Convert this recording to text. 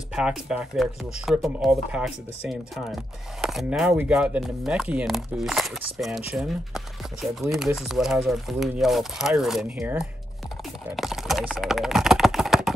Packs back there because we'll strip them all the packs at the same time. And now we got the Namekian Boost expansion, which I believe this is what has our blue and yellow pirate in here. Get that dice out of there.